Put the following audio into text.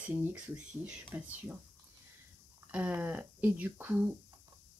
C'est NYX aussi, je suis pas sûre. Et du coup,